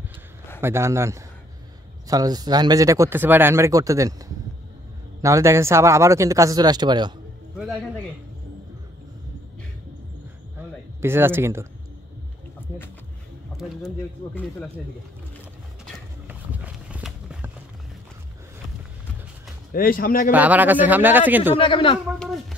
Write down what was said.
ভাই দাঁড়ান দাঁড়ান, চলো রায়হান ভাই যেটা করতেছে ভাই রায়হান ভাই করতে দেন, নাহলে দেখা যাচ্ছে আবারও কিন্তু কাছে চলে আসতে পারে। পিছিয়ে যাচ্ছে কিন্তু। আপনার দুজন যে ওকে নিয়ে চলে আসেন এদিকে। এই সামনে আগাবি, আবার আগাচ্ছে, সামনে আগাচ্ছে কিন্তু। সামনে আগাবি না।